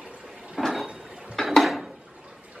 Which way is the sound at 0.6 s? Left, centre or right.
Centre.